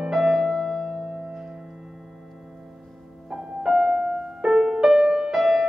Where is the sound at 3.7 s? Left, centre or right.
Right.